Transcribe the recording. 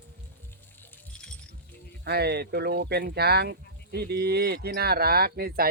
ให้ตูลูเป็นช้างที่ดีที่น่ารักนิสัย